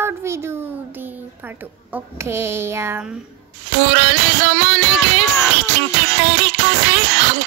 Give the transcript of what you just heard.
We do the part 2? Okay, पुराने जमाने के टीचिंग के तरीकों से। हम।